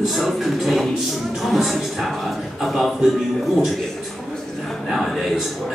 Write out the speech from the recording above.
The self-contained St Thomas's Tower above the new Watergate. Now, nowadays,